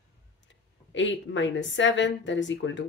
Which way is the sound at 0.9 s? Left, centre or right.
Left.